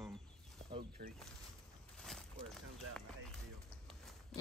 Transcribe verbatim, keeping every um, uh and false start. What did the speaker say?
Um, oak tree. Where it comes out in the hayfield.